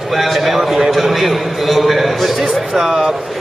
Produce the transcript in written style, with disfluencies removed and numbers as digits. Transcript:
can never be able to do. With this